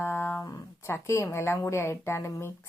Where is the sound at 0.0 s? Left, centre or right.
Left.